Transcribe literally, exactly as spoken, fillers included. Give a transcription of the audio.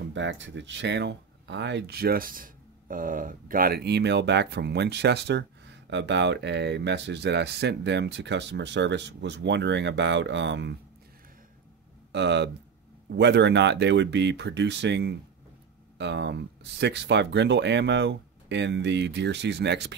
Back to the channel. I just uh, got an email back from Winchester about a message that I sent them to customer service. Was wondering about um, uh, whether or not they would be producing um, six five Grendel ammo in the Deer Season X P.